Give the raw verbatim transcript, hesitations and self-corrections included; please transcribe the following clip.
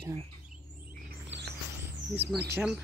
Here's my gym.